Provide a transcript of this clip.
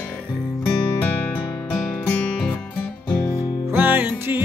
Crying tears.